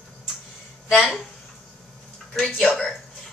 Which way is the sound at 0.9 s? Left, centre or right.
Centre.